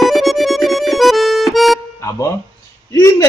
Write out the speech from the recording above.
Tá bom? E